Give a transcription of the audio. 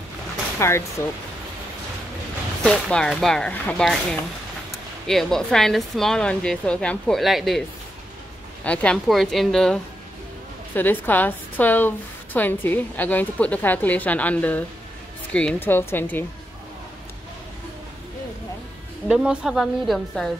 Hard soap. Soap bar, a bar name. Yeah, but find the small one, Jay, so I can pour it like this. I can pour it in the. So this costs 12.20. I'm going to put the calculation on the screen. 12.20. They must have a medium size.